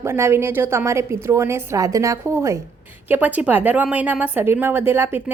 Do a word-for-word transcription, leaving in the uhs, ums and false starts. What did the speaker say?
બનાવીને જો તમારે પિતૃઓને શ્રાદ્ધ નાખવું હોય કે પછી ભાદરવા મહિનામાં શરીરમાં વધેલા પિત્તને.